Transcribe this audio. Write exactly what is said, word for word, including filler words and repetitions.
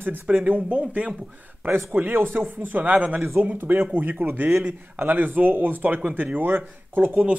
Você desprendeu um bom tempo para escolher o seu funcionário, analisou muito bem o currículo dele, analisou o histórico anterior, colocou no